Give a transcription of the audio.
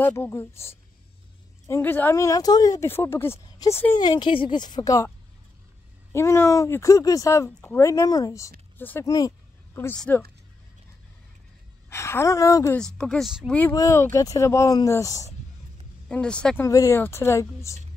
Level goose. And guys, I mean, I've told you that before because just saying that in case you guys forgot. Even though you could guys have great memories, just like me, because still. I don't know, guys, because we will get to the bottom of this in the second video today, guys.